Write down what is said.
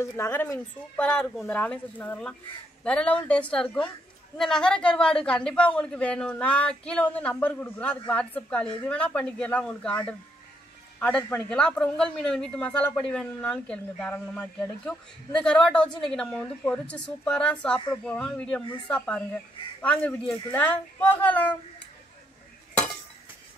நகர மீன் சூப்பராக இருக்கும். இந்த ராமேஸ்வரத்து நகரம்லாம் வேற லெவல் டேஸ்ட்டாக இருக்கும். இந்த நகர கருவாடு கண்டிப்பாக உங்களுக்கு வேணும்னா கீழே வந்து நம்பர் கொடுக்குறோம். அதுக்கு வாட்ஸ்அப் கால் எது வேணால் பண்ணிக்கலாம். உங்களுக்கு ஆர்டர் பண்ணிக்கலாம். அப்புறம் உங்கள் மீன் வீட்டு மசாலா பொடி வேணும்னாலும் கேளுங்க, தாராளமாக கிடைக்கும். இந்த கருவாட்டை வச்சு இன்றைக்கி நம்ம வந்து பொரிச்சு சூப்பராக சாப்பிட போகிறோம். வீடியோ முழுசாக பாருங்கள். வாங்க வீடியோக்குள்ளே போகலாம்.